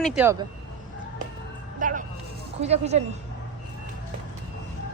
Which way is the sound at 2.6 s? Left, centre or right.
Centre.